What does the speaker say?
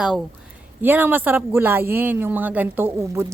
Yan ang masarap gulayin, yung mga ganito ubod.